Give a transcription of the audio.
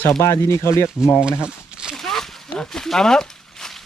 ชาวบ้านที่นี่เขาเรียกมองนะครับ ตามมาครับ